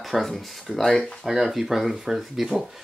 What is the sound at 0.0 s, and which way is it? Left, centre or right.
Speech, centre.